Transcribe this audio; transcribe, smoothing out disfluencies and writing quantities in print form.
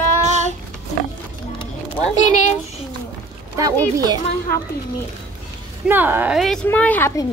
Finish. That will be it. My Happy Meal. No, it's my Happy Meal.